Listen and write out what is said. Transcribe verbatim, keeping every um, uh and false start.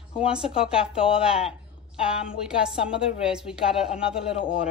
Who wants to cook after all that? Um, we got some of the ribs. We got a, another little order.